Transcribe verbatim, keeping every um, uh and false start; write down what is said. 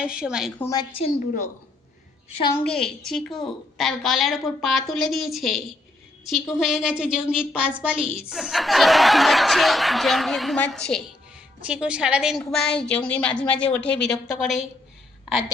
সময় ঘুমাচ্ছেন বুড়ো, সঙ্গে চিকু তার গলার ওপর পা তুলে দিয়েছে। চিকু হয়ে গেছে জঙ্গির পাশ বালিশ। চিকু ঘুমাচ্ছে, জঙ্গি ঘুমাচ্ছে। চিকু সারাদিন ঘুমায়, জঙ্গি মাঝে মাঝে ওঠে, বিরক্ত করে। আর।